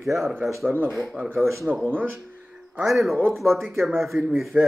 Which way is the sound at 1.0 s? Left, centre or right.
Centre.